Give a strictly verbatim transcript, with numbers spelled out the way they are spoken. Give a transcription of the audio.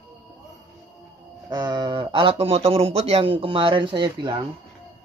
Uh, alat pemotong rumput yang kemarin saya bilang.